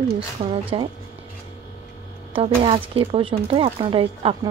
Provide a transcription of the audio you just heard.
Use করা যায়। তবে আজকে এ পর্যন্তই। আপনারা।